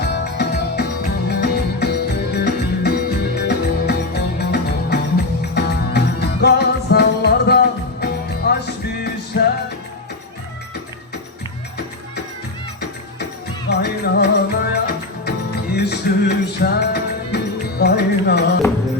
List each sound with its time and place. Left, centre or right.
0.0 s music: left
13.7 s music: left